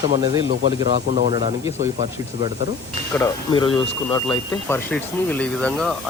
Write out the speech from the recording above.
అనేది లోపలికి రాకుండా ఉండడానికి సో ఈ ఫర్ షీట్స్ పెడతారు. ఇక్కడ మీరు చూసుకున్నట్లయితే ఫర్ షీట్స్ ని వీళ్ళు ఈ విధంగా